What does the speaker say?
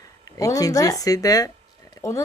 Onun da İkincisi de onun.